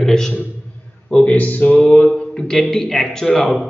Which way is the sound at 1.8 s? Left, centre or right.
Left.